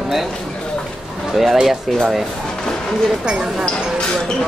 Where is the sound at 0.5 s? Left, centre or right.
Left.